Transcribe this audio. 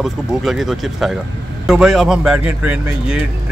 अब उसको भूख लगी तो चिप्स खाएगा। तो भाई अब हम बैठ गए ट्रेन में। ये।